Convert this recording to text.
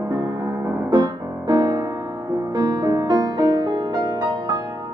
(no speech)